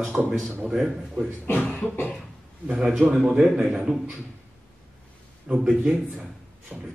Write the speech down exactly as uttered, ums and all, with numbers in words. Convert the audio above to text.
La scommessa moderna è questa. La ragione moderna è la luce. L'obbedienza sono le